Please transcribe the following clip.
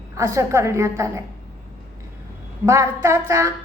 असं करण्यात आलं आहे. भारताचा.